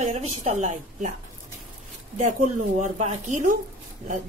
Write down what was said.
تعرفيش تطلعيه، لا ده كله 4 كيلو.